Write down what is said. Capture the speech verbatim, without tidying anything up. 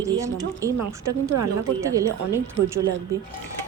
দিয়েছিলাম। এই মাংসটা কিন্তু রান্না করতে গেলে অনেক ধৈর্য লাগবে।